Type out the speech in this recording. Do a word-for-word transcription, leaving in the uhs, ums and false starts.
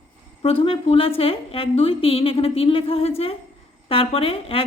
প্রথমে ফুল আছে এক দুই তিন, এখানে তিন লেখা হয়েছে। তারপরে এক।